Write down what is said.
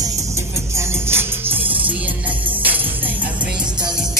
Different kind of chick, we are not the same. I raised all these.